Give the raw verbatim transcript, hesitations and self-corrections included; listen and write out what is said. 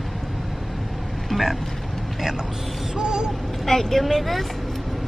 Vean, ahí andamos. Hey, give me this.